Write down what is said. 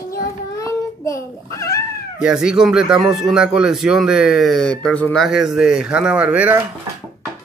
Y así completamos una colección de personajes de Hanna-Barbera.